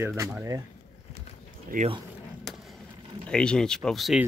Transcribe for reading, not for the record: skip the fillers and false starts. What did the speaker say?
Da maré. Aí, ó. Aí, gente, para vocês.